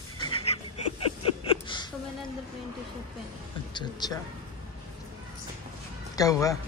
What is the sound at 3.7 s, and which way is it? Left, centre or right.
Speech, centre.